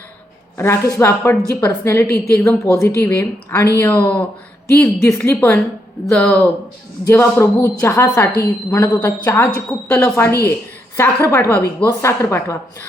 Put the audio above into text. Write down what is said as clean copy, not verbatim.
राकेश बापट जी personality ती एकदम positive आहे आणि ती दिसली पण जेव्हा प्रभू चहासाठी म्हणत होता, चहाची खूप तलफ आली आहे, साखर पाठवा बिग बॉस, साखर पाठवा.